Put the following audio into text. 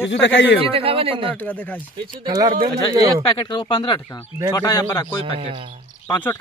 किछु देखाइए। 15 टका देखाइ। कलर दे। अच्छा, एक पैकेट करबो 15 टका, छोटा या बड़ा कोई पैकेट 5।